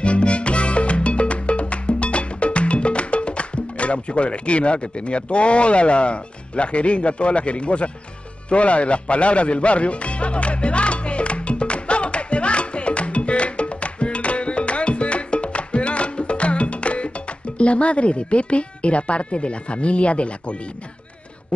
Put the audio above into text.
Era un chico de la esquina que tenía toda la jeringa, toda la jeringosa, todas las palabras del barrio. ¡Vamos, Pepe Vásquez! ¡Vamos, Pepe Vásquez! La madre de Pepe era parte de la familia de la Colina.